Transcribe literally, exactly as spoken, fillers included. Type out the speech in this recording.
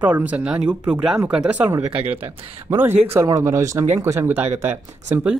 ಪ್ರಾಬ್ಲಮ್ಸನ್ನು ನೀವು ಪ್ರೋಗ್ರಾಮ್ ಮುಖಾಂತರ ಸಾಲ್ವ್ ಮಾಡಬೇಕಾಗಿರುತ್ತೆ. ಮನೋಜ್, ಹೇಗೆ ಸಾಲ್ವ್ ಮಾಡೋದು ಮನೋಜ್? ನಮ್ಗೆ ಹೆಂಗೆ ಕ್ವಶನ್ ಗೊತ್ತಾಗುತ್ತೆ? ಸಿಂಪಲ್.